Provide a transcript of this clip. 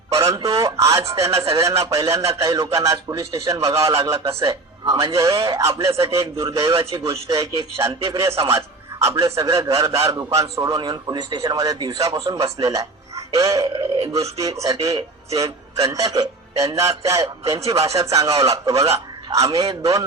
परंतु आज त्यांना सगळ्यांना पहिल्यांदा काही लोकांना आज पोलीस स्टेशन बघावं लागलं. कसं आहे, म्हणजे हे आपल्यासाठी एक दुर्दैवाची गोष्ट आहे की एक शांतिप्रिय समाज आपले सगळे घरदार दुकान सोडून येऊन पोलीस स्टेशन मध्ये दिवसापासून बसलेला आहे. हे गोष्टीसाठी जे कंटक आहे त्यांना त्यांची भाषात सांगावं लागतं. बघा, आम्ही दोन.